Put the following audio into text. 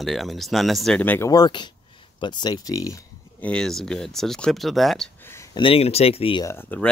I mean, it's not necessary to make it work, but safety is good. So just clip it to that, and then you're going to take the